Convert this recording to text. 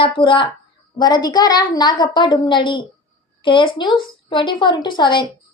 Pura ವರದಿಗಾರ Nagappa ಡುಮ್ನಳ್ಳಿ, KS news 24x7.